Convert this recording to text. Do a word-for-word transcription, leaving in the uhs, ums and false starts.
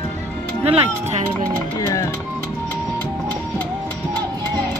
The light's terrible in here. Yeah.